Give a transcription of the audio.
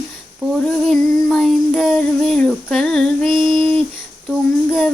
புருவின் மைந்தர் விழுக்கல்வி துங்க.